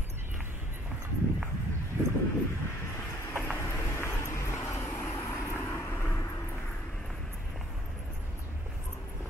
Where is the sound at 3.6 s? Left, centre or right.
Left.